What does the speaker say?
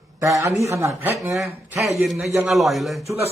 แต่อันนี้ขนาดแพ็คนะแช่เย็นนะยังอร่อยเลยชุดละ